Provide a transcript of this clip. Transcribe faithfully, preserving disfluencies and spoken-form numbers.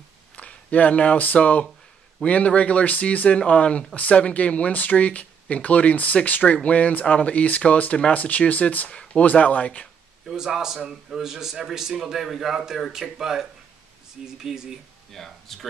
Yeah, now, so we end the regular season on a seven-game win streak, including six straight wins out on the East Coast in Massachusetts. What was that like? It was awesome. It was just every single day we go out there and kick butt. It's easy peasy. Yeah, it's great.